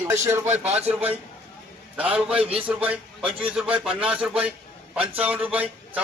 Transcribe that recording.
500 रुपये, 5 रुपये, 10 रुपये, 20 रुपये, 25 रुपये, 50 रुपये, 55 रुपये.